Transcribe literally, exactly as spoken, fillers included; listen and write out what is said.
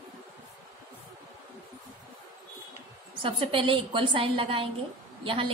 सबसे पहले equal sign लगाएंगे। यहाँ।